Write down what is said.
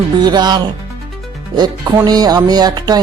বিড়াল, এক্ষুনি আমি একটা।